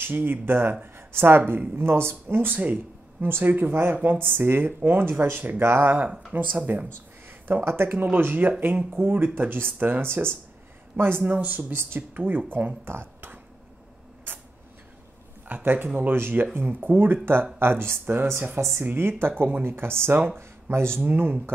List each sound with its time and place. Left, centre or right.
0.0 s speech: right
0.9 s a sound: right
1.4 s speech: right
1.8 s speech: right
3.2 s speech: right
5.9 s speech: right
6.7 s speech: right
11.3 s speech: right
11.7 s speech: right
14.3 s a sound: right
15.4 s speech: right
21.0 s speech: right